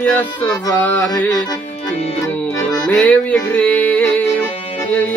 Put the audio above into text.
Mea salvare, când drumul meu e greu, El.